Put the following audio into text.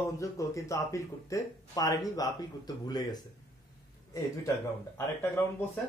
গ্রহণযোগ্য, কিন্তু আপিল করতে পারেনি বা আপিল করতে ভুলে গেছে। এই দুইটা গ্রাউন্ড। আরেকটা গ্রাউন্ড বলছে।